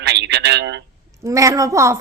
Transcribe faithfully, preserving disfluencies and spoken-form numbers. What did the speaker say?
ให้อีกเทื่อนึง แม่นบ่พ่อ